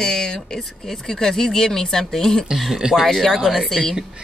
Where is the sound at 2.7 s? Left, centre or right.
Centre.